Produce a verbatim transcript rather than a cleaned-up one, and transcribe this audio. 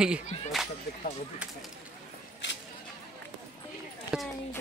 ये।